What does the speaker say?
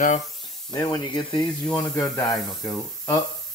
Then when you get these, you want to go diagonal. Go up.